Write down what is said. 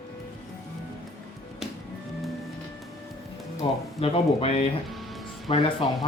ออกแล้วก็บวกไปใบละ2,000